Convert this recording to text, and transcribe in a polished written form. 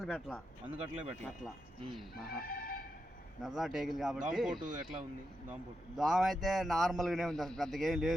పెట్టలా. అందుకట్లే పెట్టలా. అట్లా. ఆహా. మిర్జా టేకులు కాబట్టి. దోమపోటు ఎట్లా ఉంది? దోమపోటు దోమ అయితే నార్మల్గానే ఉంది, అసలు పెద్దగా ఏం లేదు.